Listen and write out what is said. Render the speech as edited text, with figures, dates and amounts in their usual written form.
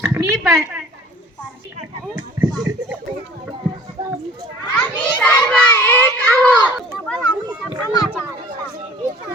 मी पण. आम्ही सर्व एक आहोत.